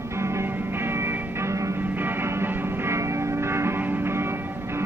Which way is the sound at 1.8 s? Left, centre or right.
Right.